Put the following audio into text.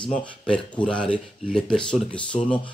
Per curare le persone che sono.